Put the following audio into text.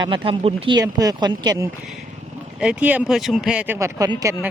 มาทำบุญที่อำเภอขอนแก่น ที่อำเภอชุมแพจังหวัดขอนแก่นนะ